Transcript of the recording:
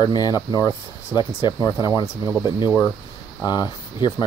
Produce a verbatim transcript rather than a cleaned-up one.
Man up north, so that can stay up north, and I wanted something a little bit newer uh, here for my